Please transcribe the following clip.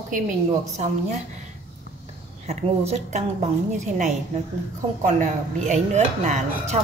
Khi mình luộc xong nhá, hạt ngô rất căng bóng như thế này, nó không còn bị ấy nữa mà nó trong.